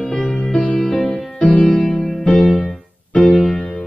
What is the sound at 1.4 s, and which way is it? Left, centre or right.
Music, left.